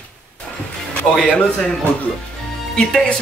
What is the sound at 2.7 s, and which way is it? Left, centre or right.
Speech, centre.